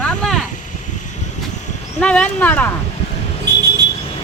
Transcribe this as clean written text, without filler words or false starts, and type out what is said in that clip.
ஆமா, என்ன வேணுமாடா?